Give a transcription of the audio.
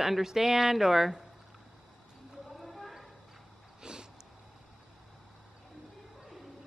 Understand or?